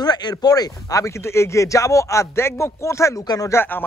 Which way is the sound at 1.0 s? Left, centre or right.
Left.